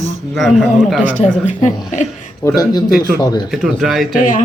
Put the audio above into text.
না না, ওটা আলাদা। ওটা কিন্তু একটু স্বরের। একটু ড্রাই টাইপ।